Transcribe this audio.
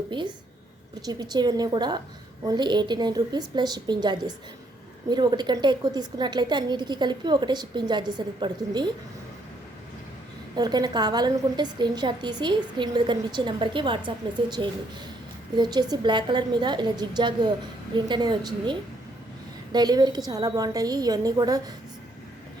Rupees. ఇప్పుడు చూపించేవన్నీ కూడా only 89 rupees plus shipping charges. మీరు ఒకటి కంటే ఎక్కువ తీసుకున్నట్లయితే అన్నిటికీ కలిపి ఒకటే షిప్పింగ్ ఛార్జెస్ అనేది పడుతుంది. ఎవరికైనా కావాలనుకుంటే స్క్రీన్ షాట్ తీసి స్క్రీన్ మీద కనిపించే నెంబర్కి వాట్సాప్ మెసేజ్ చేయండి. ఇది వచ్చేసి బ్లాక్ కలర్ మీద ఇలా జిగ్జాగ్ ప్రింట్ అనేది వచ్చింది. డైలీ వేర్కి చాలా బాగుంటాయి ఇవన్నీ కూడా.